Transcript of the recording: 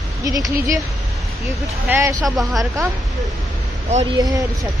ये देख लीजिए, ये कुछ है ऐसा बाहर का, और ये है रिसेप्शन।